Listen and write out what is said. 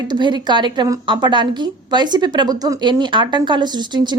రైతు భేరీ కార్యక్రమం ఆపడానికి వైసీపీ ప్రభుత్వం ఎన్ని ఆటంకాలు సృష్టించినా.